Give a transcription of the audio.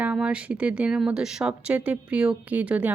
আমার শীতের দিনের মধ্যে সবচাইতে প্রিয় কি যদি।